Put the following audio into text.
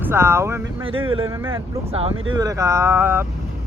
สาวไม่ดื้อเลยแม่แม่ลูกสาวไม่ดื้อเลยครับ